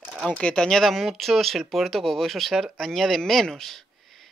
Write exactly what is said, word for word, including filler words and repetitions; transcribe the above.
Aunque te añada muchos, el puerto, como podéis usar, añade menos.